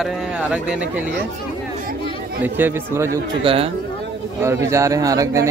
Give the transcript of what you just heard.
रहे हैं अर्घ देने के लिए। देखिए अभी सूरज उग चुका है और अभी जा रहे हैं अर्घ देने।